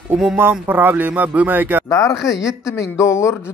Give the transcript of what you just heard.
Umuman problema bo'lmay ekan. Narxi 7000 dollar.